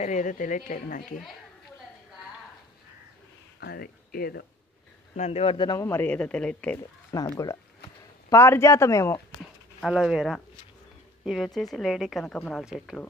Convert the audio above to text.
ఏదో తెలియట్లేదు నాకు, అది ఏదో నందివర్ధనము మరి ఏదో తెలియట్లేదు నాకు కూడా. పారిజాతమేమో అలోవెరా. ఇవి వచ్చేసి లేడీ కనకాంబరాల చెట్లు.